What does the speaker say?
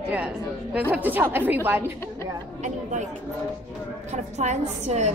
Yeah, but we have to tell everyone. Yeah. Any like kind of plans to